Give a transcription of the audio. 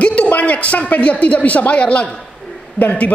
Begitu banyak sampai dia tidak bisa bayar lagi. Dan tiba